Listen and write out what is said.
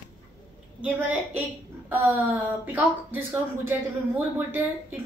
ये मैंने एक पिकॉक, जिसको हम गुजराती में मोर बोलते हैं।